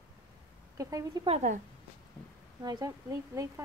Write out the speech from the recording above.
Go play with your brother. No, don't leave.